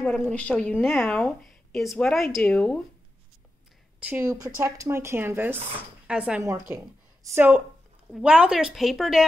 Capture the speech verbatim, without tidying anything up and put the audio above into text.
What I'm gonna show you now is what I do to protect my canvas as I'm working. So while there's paper down,